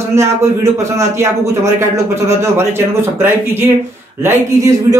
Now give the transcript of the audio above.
पसंद है, आपको वीडियो पसंद आती है, आपको कुछ हमारे कैटलॉग पसंद आते हैं तो हमारे चैनल को सब्सक्राइब कीजिए, लाइक कीजिए इस वीडियो।